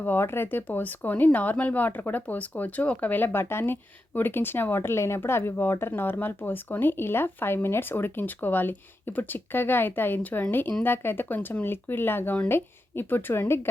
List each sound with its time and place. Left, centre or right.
0.0 s speech: left